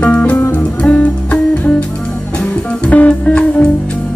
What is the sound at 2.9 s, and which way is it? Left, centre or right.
Music, left.